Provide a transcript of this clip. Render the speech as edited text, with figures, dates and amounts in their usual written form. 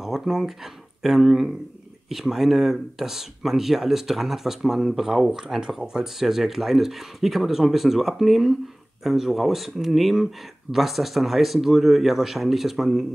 Ordnung. Ich meine, dass man hier alles dran hat, was man braucht, einfach auch, weil es sehr, sehr klein ist. Hier kann man das noch ein bisschen so abnehmen, so rausnehmen. Was das dann heißen würde, ja wahrscheinlich, dass man